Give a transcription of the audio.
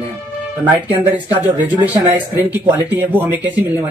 तो नाइट के अंदर इसका जो रेजुलेशन है, स्क्रीन की क्वालिटी है, वो हमें कैसी मिलने वाली।